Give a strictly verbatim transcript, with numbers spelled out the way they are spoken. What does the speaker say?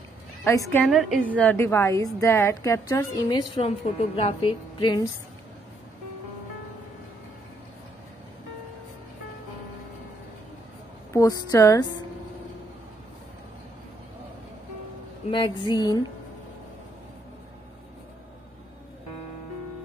A scanner is a device that captures image from photographic prints, posters, magazine.